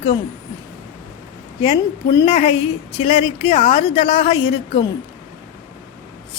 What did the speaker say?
என் புன்னகை சிலருக்கு ஆறுதலாக இருக்கும்.